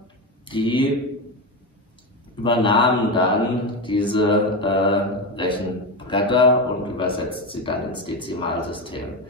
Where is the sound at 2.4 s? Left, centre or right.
Centre.